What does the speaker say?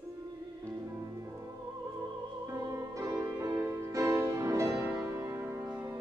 (no speech)